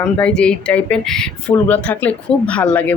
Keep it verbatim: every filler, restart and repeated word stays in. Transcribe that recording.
বারান্দায় যে এই টাইপের ফুলগুলো থাকলে খুব ভাল লাগে।